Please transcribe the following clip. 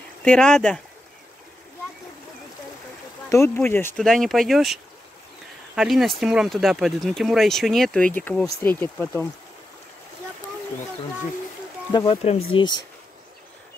Ты рада? Я тут буду только купаться. Тут будешь? Туда не пойдешь? Алина с Тимуром туда пойдут. Но Тимура еще нету, Эдик его встретит потом. Я помню, когда они туда. Давай прям здесь.